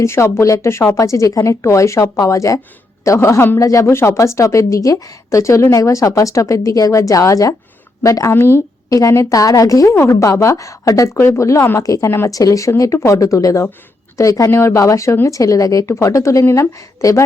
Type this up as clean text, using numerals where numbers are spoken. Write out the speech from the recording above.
Shop বলে একটা shop আছে যেখানে টয় শপ পাওয়া যায়। তো আমরা যাব শপার স্টপের দিকে। তো চলুন একবার শপার স্টপের দিকে একবার যাওয়া যাক। বাট আমি এখানে তার আগে ওর বাবা হঠাৎ করে বললো আমাকে এখানে আমার ছেলের সঙ্গে একটু ফটো তুলে দাও। তো এখানে ওর বাবার সঙ্গে ছেলের আগে একটু ফটো তুলে নিলাম। তো এবার।